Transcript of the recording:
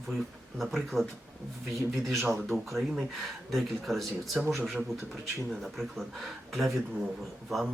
Ви, наприклад, від'їжджали до України декілька разів. Це може вже бути причиною, наприклад, для відмови вам.